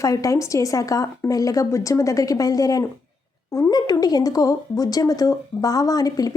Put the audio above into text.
5 times చేశాక మెల్లగా బుజ్జమ్మ దగ్గరికి బయలుదేరాను. ఉన్నట్టుండి ఎందుకో బుజ్జమ్మతో బావా అని పిలిపి.